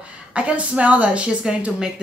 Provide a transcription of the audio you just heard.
I can smell that she's going to make.